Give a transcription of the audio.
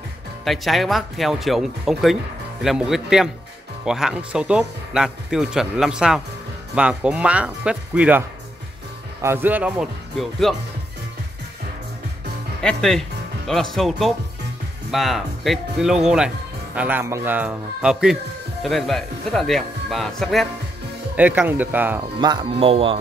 Tay trái các bác theo chiều ống kính thì là một cái tem của hãng Sotop đạt tiêu chuẩn 5 sao và có mã quét QR. Ở giữa đó một biểu tượng ST, đó là Sotop, và cái logo này là làm bằng hợp kim, cho nên vậy rất là đẹp và sắc nét. Ê căng được mạ màu.